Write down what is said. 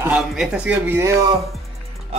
Este ha sido el video.